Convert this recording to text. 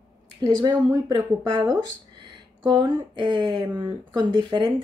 Les veo muy preocupados con diferentes